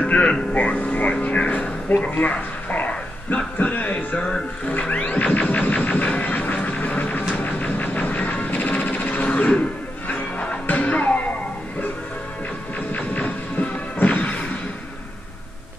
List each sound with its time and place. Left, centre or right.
0.0 s speech: left
2.1 s a sound: left
3.7 s music: left
7.3 s a sound: left
10.7 s music: left
12.9 s music: left